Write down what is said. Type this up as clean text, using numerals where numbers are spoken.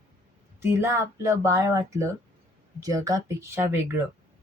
तिला आपलं बाळ वाटलं जगापेक्षा वेगळं.